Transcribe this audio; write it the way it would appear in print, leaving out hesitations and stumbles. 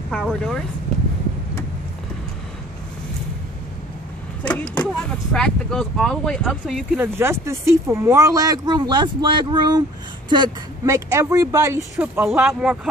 Power doors. So you do have a track that goes all the way up, so you can adjust the seat for more leg room, less leg room, to make everybody's trip a lot more